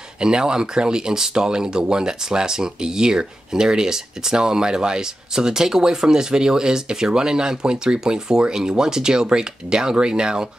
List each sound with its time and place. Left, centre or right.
0.2 s speech: centre